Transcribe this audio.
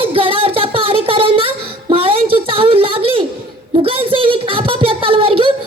गडावरच्या पहारेकऱ्यांना मावळ्यांची चाहूल लागली. मुघल सैनिक आपापल्या तलवार घेऊन.